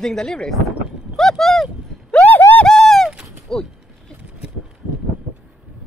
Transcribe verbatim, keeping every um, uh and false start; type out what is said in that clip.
The lyrics. Uy.